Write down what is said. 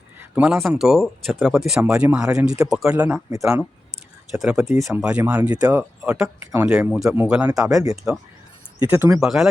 तुम्हाला सांगतो, छत्रपती संभाजी महाराजांनी जिथे पकडलं ना मित्रांनो, छत्रपती संभाजी महाराज जिथं अटक म्हणजे मुघलांनी ताब्यात घेतलं, तिथे तुम्ही बघायला.